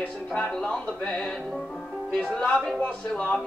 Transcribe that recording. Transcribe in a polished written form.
And cuddle on the bed. His love, it was so obvious.